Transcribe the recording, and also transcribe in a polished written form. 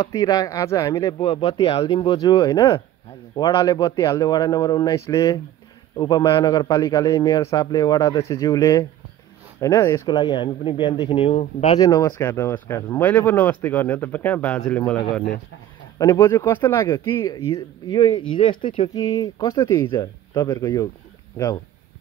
बत्ती आज हामीले बत्ती हालिदिउँ बोजू होइन, वडाले बत्ती हालिदियो, वडा नम्बर 19ले, उपमहानगरपालिकाले, मेयर साहबले, वडा अध्यक्षज्यूले होइन। यसको लागि हामी पनि बिहानदेखि नै हौँ। बाजे नमस्कार। नमस्कार। मैले पो नमस्ते गर्ने हो त, कहाँ बाजेले मलाई गर्ने। अनि बोजू कस्तो लाग्यो कि यो हिजो यस्तै थियो कि कस्तो थियो हिजो तपाईँहरूको यो गाउँ?